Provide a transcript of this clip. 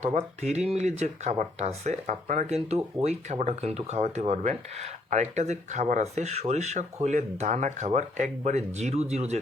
অথবা 3 মিলি যে খাবারটা আছে আপনারা কিন্তু ওই খাবারটা কিন্তু খাওয়াতে পারবেন। আরেকটা যে খাবার আছে সরিষা খোলের দানা খাবার, একবারে জিরো জিরো যে।